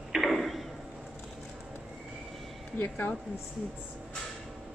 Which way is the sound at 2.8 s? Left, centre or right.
Left.